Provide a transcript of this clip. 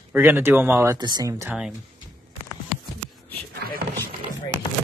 We're gonna do them all at the same time. Right here.